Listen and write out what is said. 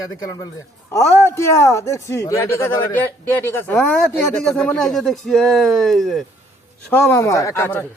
টিয়া দেখছি। টিয়া ঠিক আছে ভাই, টিয়া ঠিক আছে। হ্যাঁ, টিয়া ঠিক আছে, মানে এই যে দেখছি, এই যে সব আমার। আচ্ছা।